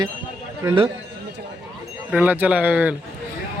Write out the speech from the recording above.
2,50,000.